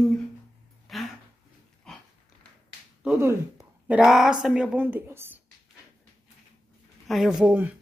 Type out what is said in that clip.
Tá? Ó, tudo limpo. Graças, meu bom Deus. Aí eu vou.